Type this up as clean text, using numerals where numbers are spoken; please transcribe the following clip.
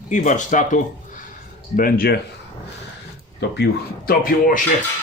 I warsztatu będzie topiło się.